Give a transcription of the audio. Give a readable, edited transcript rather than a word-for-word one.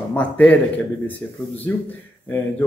Matéria que a BBC produziu, de